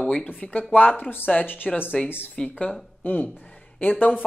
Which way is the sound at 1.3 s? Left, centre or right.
Left.